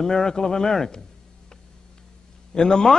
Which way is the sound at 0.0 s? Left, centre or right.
Centre.